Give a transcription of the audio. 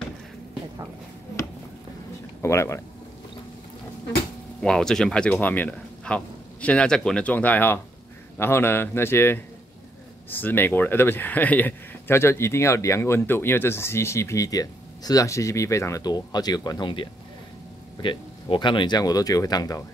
太烫了。我来，我来。哇，我最喜欢拍这个画面了。好，现在在滚的状态哈，然后呢，那些死美国人，对不起，他就一定要量温度，因为这是 CCP 点，事实上 CCP 非常的多，好几个管控点。OK，我看到你这样，我都觉得会烫到。